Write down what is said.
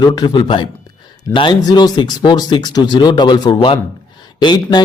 555, 9064620441, 89।